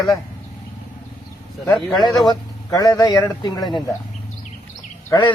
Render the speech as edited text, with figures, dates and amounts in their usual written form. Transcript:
Sir, ಕಳೆದ 2 ತಿಂಗಳಿನಿಂದ ಕಳೆದ.